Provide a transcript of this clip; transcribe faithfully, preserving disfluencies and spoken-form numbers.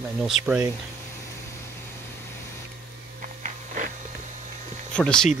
Manual spraying for the seed.